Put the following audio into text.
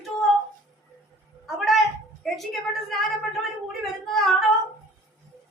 കിട്ടുമോ? അവിടെ രക്ഷിക്കപ്പെട്ട സ്നാനപ്പെട്ടവർ കൂടി വരുന്നതാണോ?